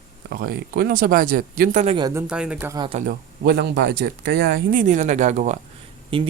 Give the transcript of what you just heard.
Okay, kulang sa budget. Yun talaga, doon tayo nagkakatalo. Walang budget. Kaya hindi nila nagagawa. Hindi.